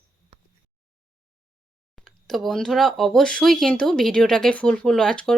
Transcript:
তো বন্ধুরা, অবশ্যই কিন্তু ভিডিওটাকে ফুল ফুল ওয়াচ করবে।